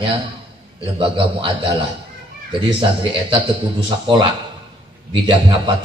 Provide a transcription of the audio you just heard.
Lembaga muadalah. Jadi santri eta teu kudu sakola bidang apa.